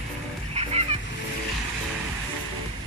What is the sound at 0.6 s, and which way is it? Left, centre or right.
Music, centre.